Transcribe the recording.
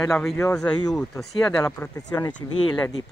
Meraviglioso aiuto sia della protezione civile di